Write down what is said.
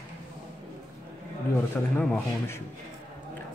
ال ureter هنا ما هو مشي.